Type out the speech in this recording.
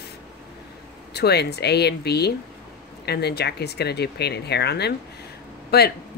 Twins, A and B, and then Jackie's going to do painted hair on them. But